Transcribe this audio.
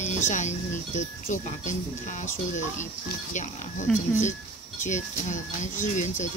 一下你的做法跟他说的一不一样，然后总之，反正就是原则。